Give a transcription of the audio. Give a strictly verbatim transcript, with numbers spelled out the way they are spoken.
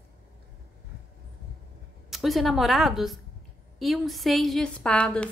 Os Enamorados e um seis de espadas.